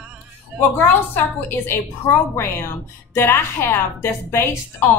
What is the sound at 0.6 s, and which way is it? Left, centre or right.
A woman's voice, left.